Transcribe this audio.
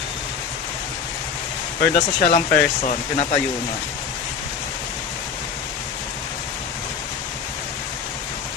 Pero daw sa siya lang person, pinatayo na.